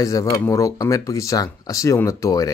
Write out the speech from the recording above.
ꯍꯥꯏꯖꯕ ꯃꯣꯔꯣꯛ ꯑꯃꯦꯠꯄꯒꯤ ꯆꯥꯡ ꯑꯁꯤ ꯌꯧꯅ ꯇꯣꯏꯔꯦ꯫